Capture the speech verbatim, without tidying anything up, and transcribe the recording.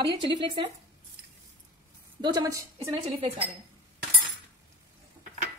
अब ये chilli flakes हैं, दो चम्मच इसमें मैंने चिली फ्लेक्स डाले हैं।